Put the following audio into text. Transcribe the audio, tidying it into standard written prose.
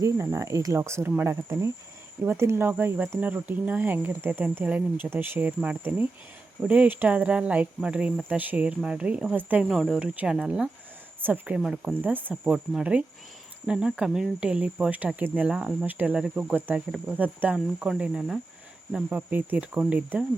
ನಾನು ಈಗ ಲಾಗ್ ಶುರು ಮಾಡಾಕತ್ತೀನಿ. ಇವತ್ತಿನ ಲಾಗ, ಇವತ್ತಿನ ರುಟೀನ ಹೆಂಗಿರ್ತೈತೆ ಅಂಥೇಳಿ ನಿಮ್ಮ ಜೊತೆ ಶೇರ್ ಮಾಡ್ತೀನಿ. ವಿಡಿಯೋ ಇಷ್ಟ ಆದ್ರೆ ಲೈಕ್ ಮಾಡಿರಿ ಮತ್ತು ಶೇರ್ ಮಾಡಿರಿ. ಹೊಸದಾಗಿ ನೋಡೋರು ಚಾನಲ್ನ ಸಬ್ಸ್ಕ್ರೈಬ್ ಮಾಡ್ಕೊಂಡು ಸಪೋರ್ಟ್ ಮಾಡಿರಿ. ನನ್ನ ಕಮ್ಯುನಿಟಿಯಲ್ಲಿ ಪೋಸ್ಟ್ ಹಾಕಿದ್ನೆಲ್ಲ, ಆಲ್ಮೋಸ್ಟ್ ಎಲ್ಲರಿಗೂ ಗೊತ್ತಾಗಿರ್ಬೋದು ಅಂತ ಅಂದ್ಕೊಂಡೆ ನಾನು. ನಮ್ಮ ಪಪ್ಪಿ ತೀರ್ಕೊಂಡಿದ್ದ.